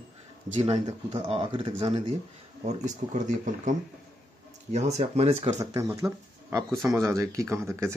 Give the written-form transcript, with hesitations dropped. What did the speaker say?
G9 तक पूरा आखिरी तक जाने दिए और इसको कर दिए अपन कम। यहाँ से आप मैनेज कर सकते हैं, मतलब आपको समझ आ जाएगा कि कहाँ तक कैसे।